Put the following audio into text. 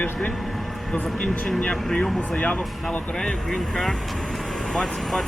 Тиждень до закінчення прийому заявок на лотерею Green Card.